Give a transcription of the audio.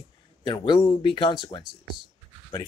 There will be consequences. But if